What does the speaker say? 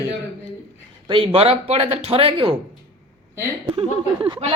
તો એ બરફ પડે તો ઠરે કેવું? હે?